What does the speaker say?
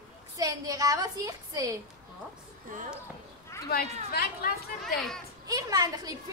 Seht ihr auch, was ich sehe? Was? Du meinst die Zweiklässler dort? Ich meine ein bisschen.